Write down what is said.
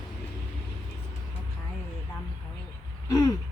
เขาขายดำเขา